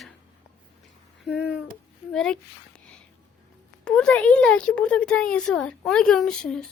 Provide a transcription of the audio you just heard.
Burada illa ki burada bir tane yazı var. Onu görmüşsünüz.